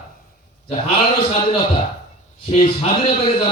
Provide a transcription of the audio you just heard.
যে হারানো স্বাধীনতা, সেই স্বাধীনতাকে যারা